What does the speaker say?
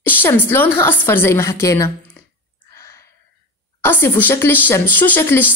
الشمس لونها أصفر زي ما حكينا. أصف شكل الشمس. شو شكل؟